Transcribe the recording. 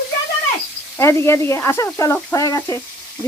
এদিকে এদিকে আসো, চলো, হয়ে গেছে।